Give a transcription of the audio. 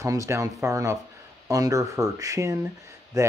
Comes down far enough under her chin that